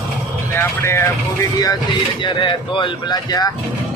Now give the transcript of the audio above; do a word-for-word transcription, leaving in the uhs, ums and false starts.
અને આપણે પહોંચી ગયા છીએ અત્યારે ટોલ પ્લાઝા.